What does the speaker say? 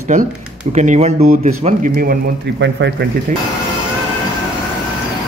You can even do this one. Give me one more 3.5 23.